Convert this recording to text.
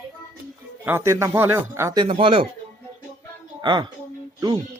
เอาเต้นตามพ่อเร็วเอาเต้นตามพ่อเร็ว เอา ดู